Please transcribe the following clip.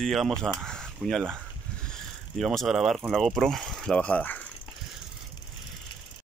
Llegamos a Puñala y vamos a grabar con la GoPro la bajada.